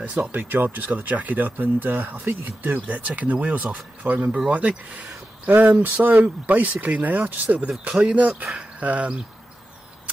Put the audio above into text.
It's not a big job, just got to jack it up, and I think you can do it without taking the wheels off, if I remember rightly. So basically now, just a little bit of clean up.